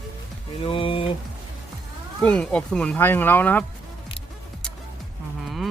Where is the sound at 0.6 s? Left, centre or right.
Left.